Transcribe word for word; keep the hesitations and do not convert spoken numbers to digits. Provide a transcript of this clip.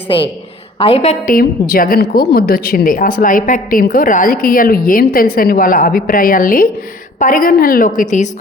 I-PAC team జగన్కు ముద్దొచ్చింది. అసలు ఐప్యాక్ టీంకు రాజకీయాలు ఏం తెలుసని వాళ్ళ అభిప్రాయాల్ని పరిగణనలోకి తీసుకు.